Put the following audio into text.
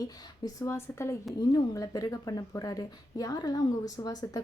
விசுவாசத்தில் இன்னும் உங்களை பெருக பண்ண போகிறாரு. யாரெல்லாம் உங்கள் விசுவாசத்தை